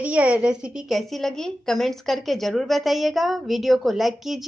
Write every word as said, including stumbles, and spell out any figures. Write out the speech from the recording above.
यह रेसिपी कैसी लगी कमेंट्स करके ज़रूर बताइएगा। वीडियो को लाइक कीजिए।